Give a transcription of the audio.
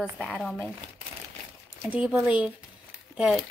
Bad on me. And do you believe that